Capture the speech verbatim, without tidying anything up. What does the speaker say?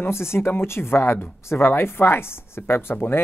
Não se sinta motivado. Você vai lá e faz. Você pega o sabonete,